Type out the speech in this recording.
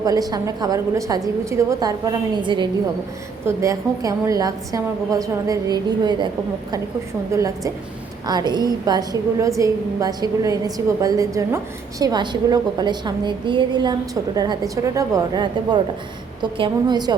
গোপালের সামনে খাবারগুলো সাজিয়ে গুছিয়ে দেবো, তারপর আমি নিজে রেডি হব। তো দেখো কেমন লাগছে আমার গোপাল সোনাদের রেডি হয়ে, দেখো মুখখানি খুব সুন্দর লাগছে। আর এই বাঁশিগুলো, যেই বাঁশিগুলো এনেছি গোপালদের জন্য, সেই বাঁশিগুলো গোপালের সামনে দিয়ে দিলাম। ছোটোটার হাতে ছোটোটা, বড়টার হাতে বড়টা। তো কেমন হয়েছে?